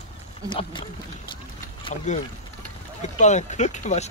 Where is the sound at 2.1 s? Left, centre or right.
Left.